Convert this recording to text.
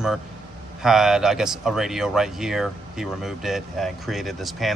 Had, I guess, a radio right here. He removed it and created this panel.